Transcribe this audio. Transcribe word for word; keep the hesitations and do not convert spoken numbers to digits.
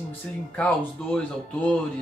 Você linkar os dois autores.